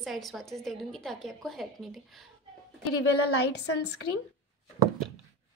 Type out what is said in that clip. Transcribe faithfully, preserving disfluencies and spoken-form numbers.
Side swatches दे दूँगी ताकि आपको हेल्प मिले। Rivella light sunscreen.